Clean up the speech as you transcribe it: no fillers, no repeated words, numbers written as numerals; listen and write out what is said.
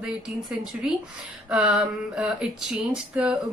The 18th century. It changed the